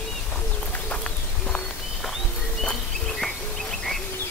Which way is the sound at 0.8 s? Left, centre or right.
Centre.